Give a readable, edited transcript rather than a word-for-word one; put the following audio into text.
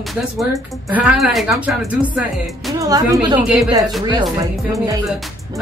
That's work. Like, I'm trying to do something. You know, a lot of people don't think that's real. Like, you feel me?